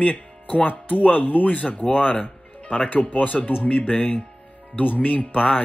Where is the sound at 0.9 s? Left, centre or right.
Left.